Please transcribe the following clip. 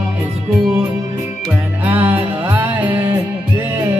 In school when I.